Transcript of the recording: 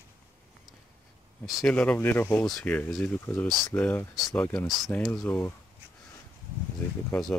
I see a lot of little holes here. Is it because of a slug and snails, or is it because